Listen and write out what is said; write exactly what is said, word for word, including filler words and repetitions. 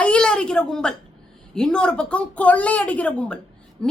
கையில இருக்கிற கும்பல், இன்னொரு பக்கம் கொள்ளையடிக்கிற கும்பல்.